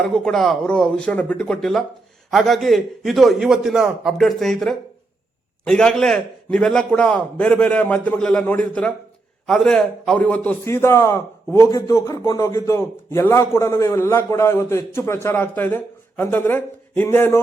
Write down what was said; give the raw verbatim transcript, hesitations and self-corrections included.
ಯಾರಿಗೂ ಕೂಡ ಅವರು ವಿಷಯವನ್ನು ಬಿಟ್ಟುಕೊಟ್ಟಿಲ್ಲ. ಹಾಗಾಗಿ ಇದು ಇವತ್ತಿನ ಅಪ್ಡೇಟ್ ಸ್ನೇಹಿತರೆ. ಈಗಾಗಲೇ ನೀವೆಲ್ಲ ಕೂಡ ಬೇರೆ ಬೇರೆ ಮಾಧ್ಯಮಗಳೆಲ್ಲ ನೋಡಿರ್ತೀರ. ಆದ್ರೆ ಅವ್ರು ಇವತ್ತು ಸೀದಾ ಹೋಗಿದ್ದು, ಕರ್ಕೊಂಡು ಹೋಗಿದ್ದು ಎಲ್ಲ ಕೂಡ ಎಲ್ಲ ಕೂಡ ಇವತ್ತು ಹೆಚ್ಚು ಪ್ರಚಾರ ಆಗ್ತಾ ಇದೆ. ಅಂತಂದ್ರೆ ಇನ್ನೇನು.